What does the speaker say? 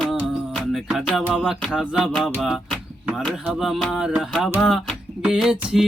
খাজা বাবা খাজা বাবা মারহাবা মারহাবা গেছি।